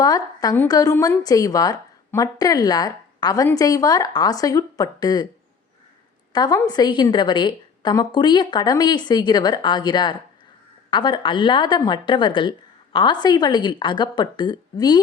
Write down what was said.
தங்கருமஞ் செய்வார் மற்றல்லார் அவஞ்செய்வார் ஆசையுட் பட்டு. தவம் செய்கின்றவரே தமக்குரிய கடமையை செய்கிறவர் ஆகிறார். அவர் அல்லாத மற்றவர்கள் ஆசை வலையில் அகப்பட்டு.